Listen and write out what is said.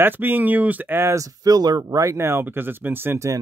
That's being used as filler right now because it's been sent in.